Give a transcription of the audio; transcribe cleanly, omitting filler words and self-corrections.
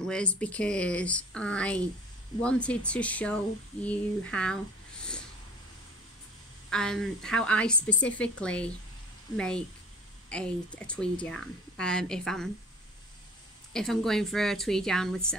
Was because I wanted to show you how I specifically make a tweed yarn. If I'm going for a tweed yarn with